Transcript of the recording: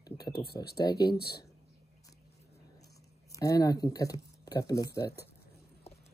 I can cut off those tag ends, and I can cut a couple of that.